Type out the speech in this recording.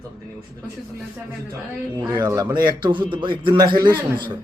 ততদিন এই ওষুধের ওষুধগুলো চালিয়ে যাবে। ওরে আল্লাহ, মানে একটা ওষুধ একদিন না খেলেই সমস্যা।